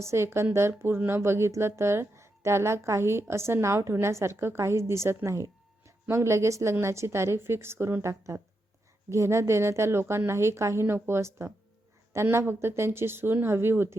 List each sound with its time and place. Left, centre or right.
0.0 s speech: right